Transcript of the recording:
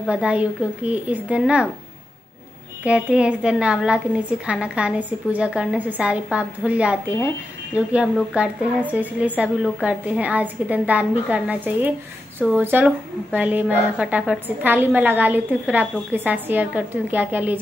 बधाई हो, क्योंकि इस दिन ना कहते हैं इस दिन आंवला के नीचे खाना खाने से, पूजा करने से सारे पाप धुल जाते हैं, जो कि हम लोग करते हैं। सो इसलिए सभी लोग करते हैं। आज के दिन दान भी करना चाहिए। सो चलो पहले मैं फटाफट से थाली में लगा लेती हूँ, फिर आप लोग के साथ शेयर करती हूँ क्या क्या ले।